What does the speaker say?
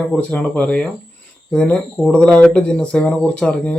കുറിച്ചാണ് പറയുക. ഇതിന് കൂടുതലായിട്ട് ജിന്നസേവനെ കുറിച്ച് അറിഞ്ഞതിന്.